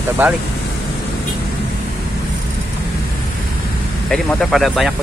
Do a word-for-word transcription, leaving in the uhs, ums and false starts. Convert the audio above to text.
Terbalik. Jadi motor pada banyak.